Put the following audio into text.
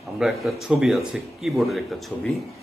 আমরা একটা ছবি আছে, কিবোর্ডের একটা ছবি।